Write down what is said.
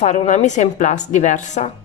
Fare una mise en place diversa.